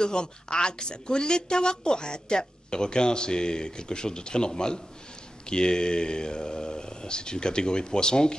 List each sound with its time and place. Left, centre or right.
0.0 s speech: left